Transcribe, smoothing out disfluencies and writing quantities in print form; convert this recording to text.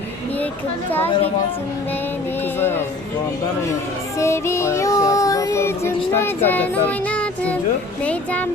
Yıkıp da gittin beni. Kıza yazdı falan. Ben onu Seviyordum, neden oynadın? Çocuğu. Neden?